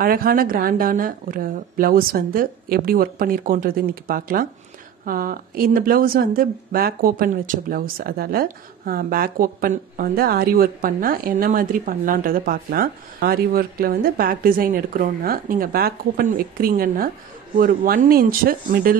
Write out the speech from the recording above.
அழகான கிராண்டான ஒரு ப்ளவுஸ் வந்து எப்படி ஒர்க் பண்ணியிருக்கோன்றது இன்றைக்கி பார்க்கலாம். இந்த ப்ளவுஸ் வந்து பேக் ஓப்பன் வச்ச ப்ளவுஸ். அதால் பேக் ஓப்பன் வந்து ஆரி ஒர்க் பண்ணால் என்ன மாதிரி பண்ணலான்றதை பார்க்கலாம். ஆரி ஒர்க்கில் வந்து பேக் டிசைன் எடுக்கிறோன்னா நீங்கள் பேக் ஓப்பன் வைக்கிறீங்கன்னா ஒரு 1 இன்ச்சு மிடில்.